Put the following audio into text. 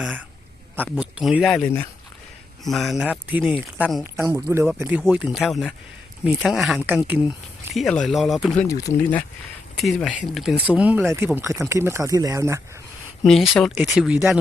ปักหมุดตรงนี้ได้เลยนะ มานะครับที่นี่ตั้งหมุดไว้เลยว่าเป็นที่ห้วยตึงเท่านะ มีทั้งอาหารการกินที่อร่อยรอเพื่อนๆอยู่ตรงนี้นะ ที่แบบเห็นเป็นซุ้มอะไรที่ผมเคยทำคลิปเมื่อคราวที่แล้วนะ มีให้เช่ารถ ATV ด้าน